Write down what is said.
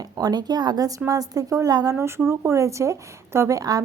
অনেকে আগস্ট মাস থেকেও লাগানো শুরু করেছে, তবে আমি।